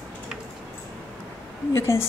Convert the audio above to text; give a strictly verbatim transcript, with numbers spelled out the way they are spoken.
You can